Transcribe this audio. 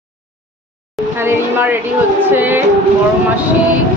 এখানে রিমা রেডি হচ্ছে, বড় মাসি।